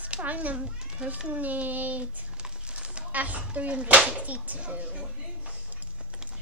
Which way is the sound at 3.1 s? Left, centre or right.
Right.